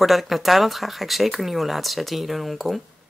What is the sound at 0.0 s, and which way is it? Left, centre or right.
Speech, centre.